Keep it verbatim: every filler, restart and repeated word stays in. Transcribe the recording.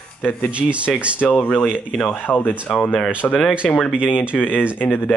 that the G six still really, you know, held its own there. So the next thing we're gonna be getting into is Into the Dead.